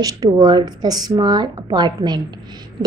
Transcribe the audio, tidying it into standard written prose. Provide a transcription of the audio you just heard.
Towards the small apartment.